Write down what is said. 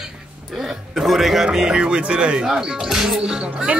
Yeah. Who they got me in here with today?